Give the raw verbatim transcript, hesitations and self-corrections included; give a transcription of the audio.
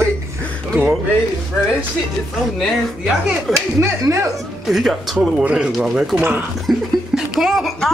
Come on. Bro, that shit is so nasty. I can't think nothing else. He got toilet water in his mouth, man. Come on. Come on.